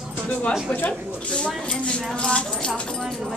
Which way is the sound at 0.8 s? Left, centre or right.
Left.